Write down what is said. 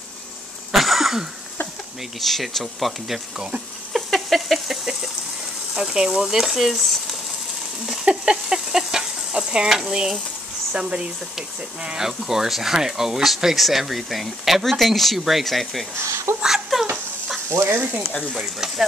Making shit so fucking difficult. Okay, well this is apparently somebody's the fix-it man. Of course, I always fix everything. Everything she breaks, I fix. What the fuck? Well, everything everybody breaks.